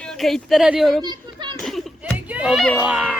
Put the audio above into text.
Kayıtlar alıyorum. Allah.